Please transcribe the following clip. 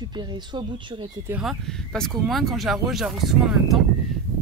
Récupérer, soit bouturer, etc. Parce qu'au moins quand j'arrose, j'arrose tout le monde en même temps.